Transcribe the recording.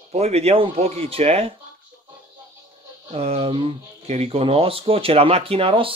Poi vediamo un po' chi c'è. Che riconosco. C'è la macchina rossa.